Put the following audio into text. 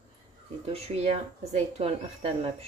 نزيدو شوية زيتون أخضر.